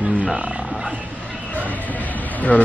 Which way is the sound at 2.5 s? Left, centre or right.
Left.